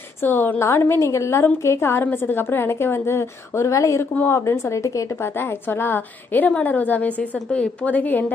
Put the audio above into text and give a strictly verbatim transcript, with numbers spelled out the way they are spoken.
So நானுமே நீங்கள் எல்லாரும் கேட்க ஆரம்பிச்சதுக்கப்புறம் எனக்கே வந்து ஒரு வேளை இருக்குமோ அப்படின்னு சொல்லிட்டு கேட்டு பார்த்தேன். ஆக்சுவலாக ஈரமான ரோஜாவே சீசன் டூ இப்போதைக்கு எண்ட்.